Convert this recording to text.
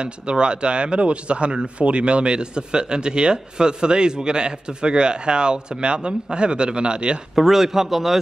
The right diameter, which is 140 millimeters to fit into here. For these, we're going to have to figure out how to mount them. I have a bit of an idea, but really pumped on those.